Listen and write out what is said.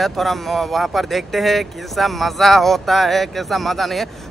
थोड़ा वहाँ पर देखते हैं कैसा मज़ा होता है, कैसा मज़ा नहीं है।